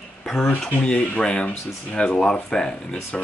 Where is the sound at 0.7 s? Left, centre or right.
Left.